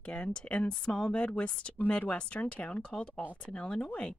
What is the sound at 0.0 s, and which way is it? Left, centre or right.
Speech, left.